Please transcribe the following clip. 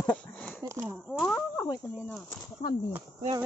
Wow, wait a minute. Where?